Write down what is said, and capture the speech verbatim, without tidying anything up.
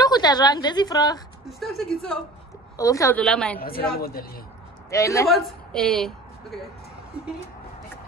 Go tla jwang? Dis die vraag. Stop se so. O tla o tlola mane. Ha se ka lebota leo. Wena? What? Eh. Okay.